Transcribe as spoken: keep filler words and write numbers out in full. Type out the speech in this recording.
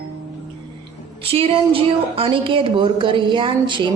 चिरंजीव अनिकेत बोरकर यांचे.